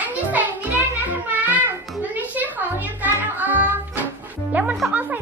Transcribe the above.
อันนี้ใส่ไม่ได้นะธันวามันไม่ใช่ของเดียวกันเอาออก แล้วมันต้องเอาใส่